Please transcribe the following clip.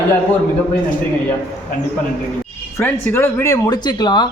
ஐயாவுக்கு ஒரு மிகப்பெரிய நன்றிங்க ஐயா. கண்டிப்பாக நன்றிங்க. ஃப்ரெண்ட்ஸ், இதோட வீடியோ முடிச்சுக்கலாம்.